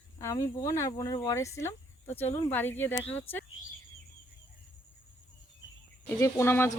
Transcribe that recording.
আমি বোন আর বোনের বর এসেছিলাম। তো চলুন বাড়ি গিয়ে দেখা হচ্ছে। এই যে পোনা মাছ।